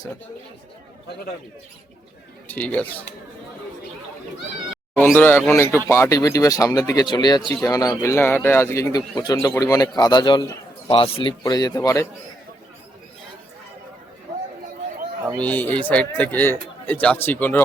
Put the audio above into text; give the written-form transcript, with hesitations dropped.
ঠিক আছে বন্ধুরা, এখন একটু পা টিপে টিপে সামনের দিকে চলে যাচ্ছি, কেননা বেলডাঙাহাটে আজকে কিন্তু প্রচণ্ড পরিমাণে কাদা জল, পা স্লিপ করে যেতে পারে। আমি এই সাইড থেকে যাচ্ছি কোনো।